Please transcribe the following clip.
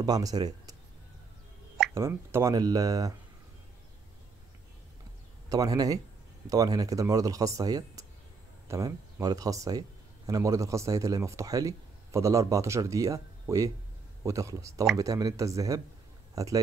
أربع مسارات. تمام. طبعا هنا اهي، طبعا هنا كده الموارد الخاصة اهيت. تمام، موارد خاصة اهي. هنا الموارد الخاصة اهيت اللي مفتوحة لي، فاضل لها 14 دقيقة وإيه وتخلص. طبعا بتعمل انت الذهاب هتلاقي.